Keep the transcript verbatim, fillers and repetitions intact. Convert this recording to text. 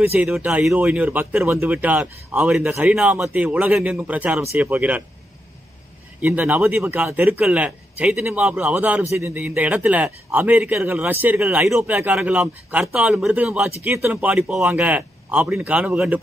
செய்து விட்டார். இதோ இனி ஒரு பக்தர் வந்து விட்டார், அவர் இந்த ஹரிநாமத்தை உலகெங்கெங்கும் பிரச்சாரம் செய்ய போகிறார். இந்த நவதீப தெருக்கல்ல சைத்தன்ய மகாபிரபு அவதாரம் செய்த இந்த இந்த இடத்துல அமெரிக்கர்கள், ரஷ்யர்கள், ஐரோப்பியக்காரர்களாம் கர்த்தால் மிருதங்கம் வாசி கீர்த்தனம் பாடி போவாங்க அப்படின்னு கனவு கண்டு.